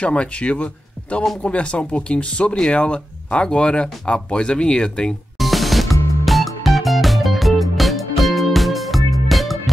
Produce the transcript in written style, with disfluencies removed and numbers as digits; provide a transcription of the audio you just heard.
Chamativa. Então vamos conversar um pouquinho sobre ela agora, após a vinheta, hein?